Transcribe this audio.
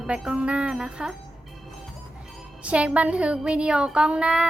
ไปกล้องหน้านะคะ เช็คบันทึกวิดีโอกล้องหน้า